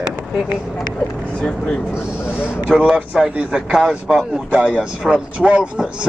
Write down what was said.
To the left side is the Kasbah Oudayas from 12th